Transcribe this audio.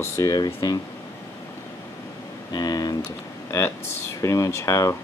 Through everything, and that's pretty much how